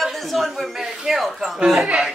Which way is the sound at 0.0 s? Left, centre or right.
Centre.